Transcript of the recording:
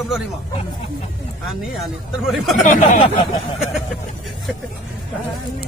35. Ani, ani, 35. Ani.